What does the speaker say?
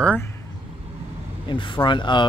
In front of